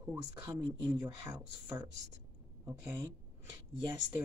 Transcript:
who's coming in your house first. Okay? Yes, there